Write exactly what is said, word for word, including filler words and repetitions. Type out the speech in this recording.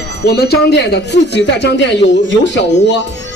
我们张店的自己在张店有有小窝。